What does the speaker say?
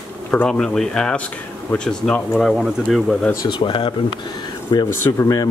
Predominantly Ask, which is not what I wanted to do, but that's just what happened. We have a Superman.